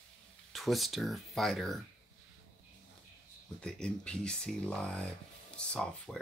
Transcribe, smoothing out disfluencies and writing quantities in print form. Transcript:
Twister Fighter with the MPC Live software.